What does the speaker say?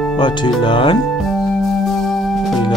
What we learn? We